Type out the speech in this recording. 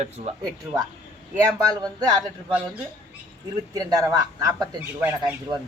8 ரூபா. 8 ரூபா. என் பால் வந்து 1/2 லிட்டர் பால் வந்து 22 ரூபா, 45 ரூபா. எனக்கு 5 ரூபா.